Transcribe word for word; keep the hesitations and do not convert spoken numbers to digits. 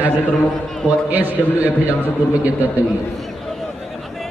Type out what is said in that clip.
को S W F Jamshedpur में कैद करते हुए।